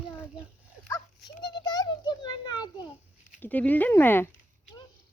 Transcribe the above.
Ah, şimdi gidelim ben nerede? Gidebildin mi?